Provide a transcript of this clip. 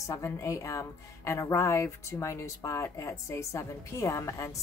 7 a.m. and arrive to my new spot at, say, 7 p.m. and